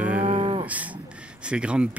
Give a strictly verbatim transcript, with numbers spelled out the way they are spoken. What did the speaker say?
Ces grandes